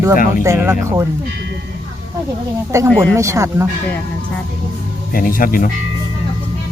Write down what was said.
ดวงของแต่ละคน แต่ข้างบนไม่ชัดเนาะ แปดนะชัด แต่นี้ชัดอยู่เนาะ